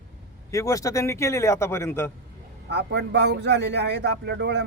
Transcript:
ही गोष्ट त्यांनी केलेली आहे आतापर्यंत. आपण भावूक झालेले आहेत आपल्या डोळ्या.